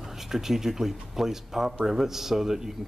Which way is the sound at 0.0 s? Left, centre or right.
Centre.